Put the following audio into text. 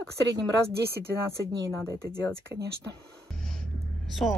В среднем раз в 10-12 дней надо это делать, конечно. Сол.